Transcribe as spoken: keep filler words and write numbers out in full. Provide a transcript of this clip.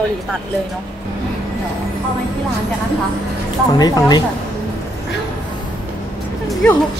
าหลีตัดเลยเนาะ เดี๋ยวเข้าไปที่ร้านกันนะคะ ฝั่งนี้ฝั่งนี้ อยู่